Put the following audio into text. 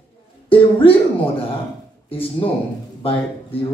A real mother is known by the